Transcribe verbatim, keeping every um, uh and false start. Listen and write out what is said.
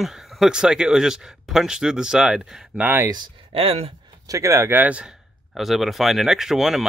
Looks like it was just punched through the side. Nice. And check it out, guys. I was able to find an extra one in my